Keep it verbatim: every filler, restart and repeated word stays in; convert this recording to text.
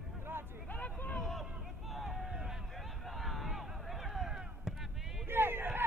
Trage!